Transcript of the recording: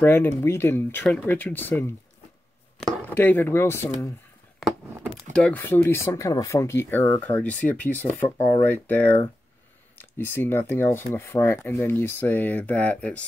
Brandon Weeden, Trent Richardson, David Wilson, Doug Flutie, some kind of a funky error card. You see a piece of football right there. You see nothing else on the front, and then you say that it